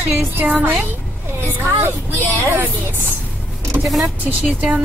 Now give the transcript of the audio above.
Tissues down there? It's kind of weird. Do you have enough tissues down there?